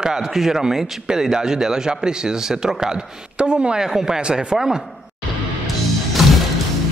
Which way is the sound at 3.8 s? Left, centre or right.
Centre.